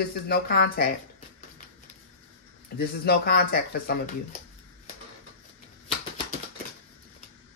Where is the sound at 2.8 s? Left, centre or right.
Left.